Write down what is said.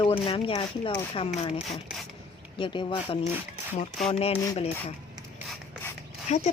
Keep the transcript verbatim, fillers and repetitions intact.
โดนน้ำยาที่เราทำมาเนี่ยค่ะ เรียกได้ว่าตอนนี้มดก็แน่นิ่งไปเลยค่ะ ถ้าจะ